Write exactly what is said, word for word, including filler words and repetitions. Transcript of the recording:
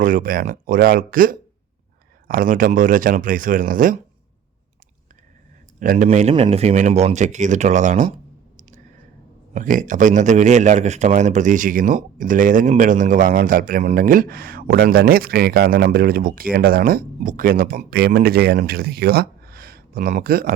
രൂപയാണ്. ഒരാൾക്ക് അറുന്നൂറ്റമ്പത് രൂപ വെച്ചാണ് പ്രൈസ് വരുന്നത്. രണ്ട് മെയിലും രണ്ട് ഫീമെയിലും ബോൺ ചെക്ക് ചെയ്തിട്ടുള്ളതാണ്. ഓക്കെ, അപ്പോൾ ഇന്നത്തെ വീഡിയോ എല്ലാവർക്കും ഇഷ്ടമായെന്ന് പ്രതീക്ഷിക്കുന്നു. ഇതിലേതെങ്കിലും ബേഡ് നിങ്ങൾക്ക് വാങ്ങാൻ താല്പര്യമുണ്ടെങ്കിൽ ഉടൻ തന്നെ സ്ക്രീനിൽ കാണുന്ന നമ്പറിൽ വിളിച്ച് ബുക്ക് ചെയ്യേണ്ടതാണ്. ബുക്ക് ചെയ്യുന്നപ്പം പേയ്മെൻറ്റ് ചെയ്യാനും ശ്രദ്ധിക്കുക. അപ്പം നമുക്ക്.